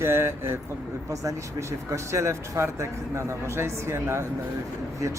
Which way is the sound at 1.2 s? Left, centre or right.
Right.